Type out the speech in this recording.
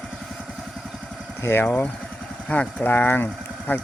แถวภาคกลางภาค